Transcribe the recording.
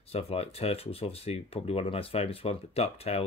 Stuff like turtles, obviously, probably one of the most famous ones, but ducktails.